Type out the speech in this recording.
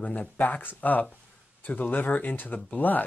That backs up through the liver into the blood.